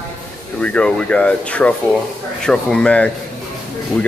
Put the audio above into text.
Here we go. We got truffle mac. We